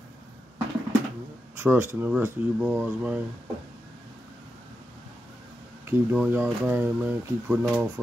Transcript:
Trusting the rest of you boys, man. Keep doing y'all thing, man. Keep putting on for.